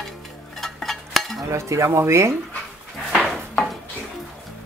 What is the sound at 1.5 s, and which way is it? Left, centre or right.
Speech, right.